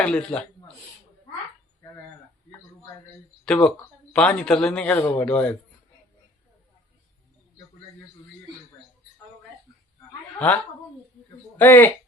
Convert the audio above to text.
लागले तुला? ते बघ, पाणी तर लय निघालं बाबा डोळ्यात. हा, ए.